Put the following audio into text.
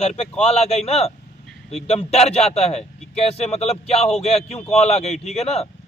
घर पे कॉल आ गई ना तो एकदम डर जाता है कि कैसे, मतलब क्या हो गया, क्यों कॉल आ गई, ठीक है ना।